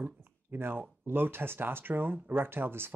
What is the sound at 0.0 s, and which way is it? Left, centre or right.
Speech, right.